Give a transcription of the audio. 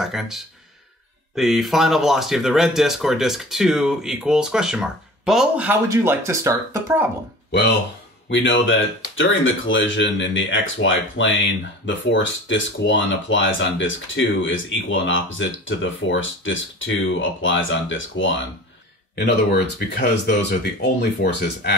Second, the final velocity of the red disk, or disk 2, equals question mark. Bo, how would you like to start the problem? Well, we know that during the collision in the XY plane, the force disk 1 applies on disk 2 is equal and opposite to the force disk 2 applies on disk 1. In other words, because those are the only forces